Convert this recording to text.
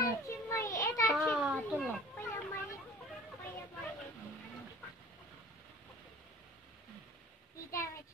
Ta tuaj los.